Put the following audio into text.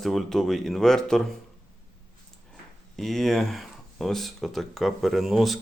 Вольтовий інвертор. І ось отака переноска.